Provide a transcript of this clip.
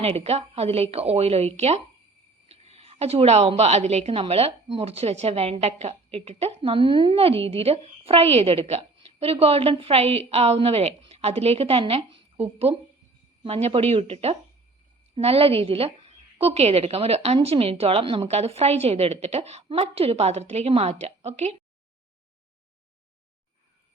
എടുക്കുക, അതിലേക്ക് ഓയിൽ ഒഴിക്കുക. അത് ചൂടാവുമ്പോൾ അതിലേക്ക് നമ്മൾ മുറിച്ച് വെച്ച വെണ്ടക്ക ഇട്ടിട്ട് നല്ല രീതിയിൽ ഫ്രൈ ചെയ്തെടുക്കുക. ഒരു ഗോൾഡൻ ഫ്രൈ ആവുന്നവരെ അതിലേക്ക് തന്നെ ഉപ്പും മഞ്ഞപ്പൊടിയും ഇട്ടിട്ട് നല്ല രീതിയിൽ കുക്ക് ചെയ്തെടുക്കാം. ഒരു 5 മിനിറ്റോളം നമുക്കത് ഫ്രൈ ചെയ്തെടുത്തിട്ട് മറ്റൊരു പാത്രത്തിലേക്ക് മാറ്റാം. ഓക്കെ.